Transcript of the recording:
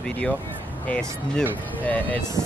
Video is new. It's